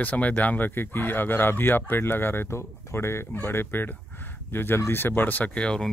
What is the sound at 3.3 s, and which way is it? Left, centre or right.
Speech, left.